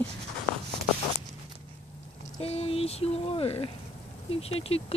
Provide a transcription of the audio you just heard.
Oh, yes you are. You're such a good.